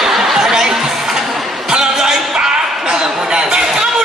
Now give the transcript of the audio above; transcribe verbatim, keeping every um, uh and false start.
อะไร พาราไดซ์ปาร์ค เออพูดได้ กาญจนบุ